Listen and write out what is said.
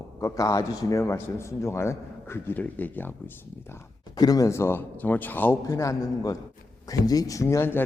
끝까지 주님의 말씀을 순종하는 그 길을 얘기하고 있습니다. 그러면서 정말 좌우편에 앉는 것 굉장히 중요한 자리.